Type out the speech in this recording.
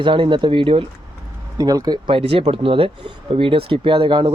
ഇതാണ് ഇന്നത്തെ വീഡിയോയിൽ നിങ്ങൾക്ക് പരിചയപ്പെടുത്തുന്നത്. അപ്പോൾ വീഡിയോ സ്കിപ്പ് ചെയ്യാതെ കാണുക.